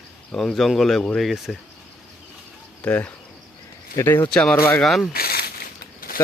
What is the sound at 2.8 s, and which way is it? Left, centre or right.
Speech, left.